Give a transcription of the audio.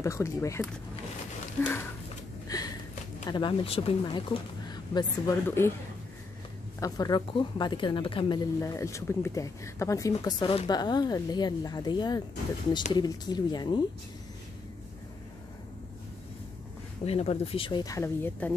باخد لي واحد. أنا بعمل shopping معاكم بس برضو إيه افرجكم بعد كده أنا بكمل ال shopping بتاعي. طبعا في مكسرات بقى اللي هي العادية نشتري بالكيلو يعني، وهنا برضو في شوية حلويات تانية.